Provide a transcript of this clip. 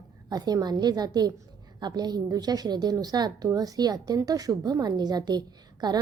असे मानले जाते. आपल्या हिंदूच्या श्रद्धेनुसार तुळस ही अत्यंत शुभ मानली जाते, कारण.